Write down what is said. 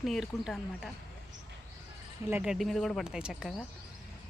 ఏరుకుంటా అనమాట. ఇలా గడ్డి మీద కూడా పడతాయి చక్కగా.